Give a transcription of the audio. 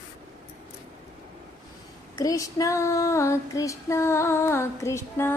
Krishna Krishna Krishna.